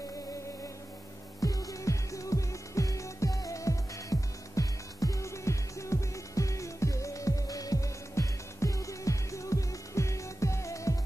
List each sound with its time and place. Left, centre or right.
1.4 s music: left